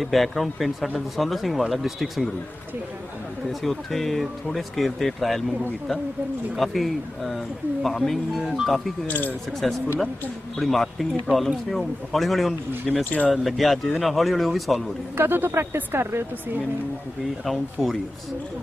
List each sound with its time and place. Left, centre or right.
0.0 s speech: centre
3.6 s speech: centre
9.0 s speech: left
9.5 s speech: centre
15.1 s speech: right
17.5 s speech: centre